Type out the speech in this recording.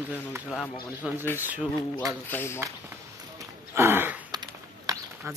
सन्चै हुनुहुन्छ होला, म पनि सन्चै छु। आज चाहिँ म।